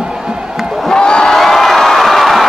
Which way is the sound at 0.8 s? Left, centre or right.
Left.